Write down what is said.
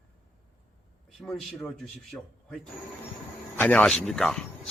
힘을 실어 주십시오. 화이팅! 안녕하십니까.